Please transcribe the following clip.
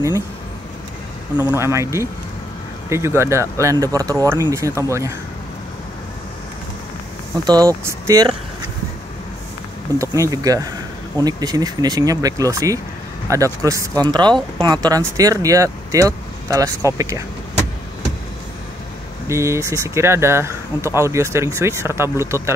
Ini nih menu-menu MID. Dia juga ada lane departure warning di sini tombolnya. Untuk setir bentuknya juga unik di sini, finishingnya black glossy. Ada cruise control, pengaturan setir dia tilt teleskopik ya. Di sisi kiri ada untuk audio steering switch serta Bluetooth.